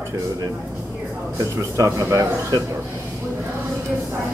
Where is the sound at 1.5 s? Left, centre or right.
Right.